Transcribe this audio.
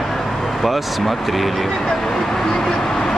Посмотрели.